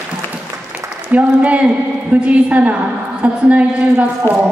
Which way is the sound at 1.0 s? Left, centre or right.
Centre.